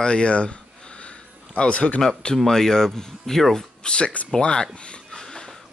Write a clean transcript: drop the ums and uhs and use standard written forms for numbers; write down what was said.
I was hooking up to my Hero 6 Black.